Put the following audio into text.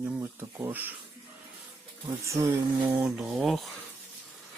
Ми також працюємо вдвох.